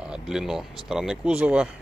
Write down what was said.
длину стороны кузова.